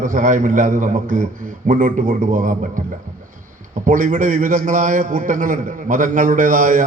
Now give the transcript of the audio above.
സഹായമില്ലാതെ നമുക്ക് മുന്നോട്ട് കൊണ്ടുപോകാൻ പറ്റില്ല. അപ്പോൾ ഇവിടെ വിവിധങ്ങളായ കൂട്ടങ്ങളുണ്ട്, മതങ്ങളുടേതായ.